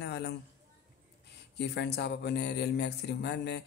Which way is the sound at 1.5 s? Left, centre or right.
Left.